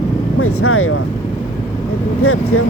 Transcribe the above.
ไม่ใช่ว่ะ นี่กรุงเทพเชียง